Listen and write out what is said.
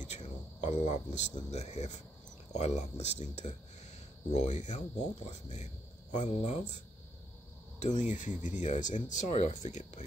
Channel. I love listening to Hef. I love listening to Roy, our wildlife man. I love doing a few videos, and sorry I forget people.